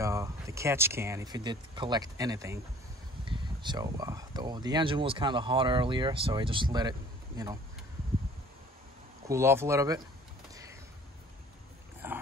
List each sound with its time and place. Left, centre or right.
0.0 s speech: centre
9.3 s speech: centre
12.0 s dog: centre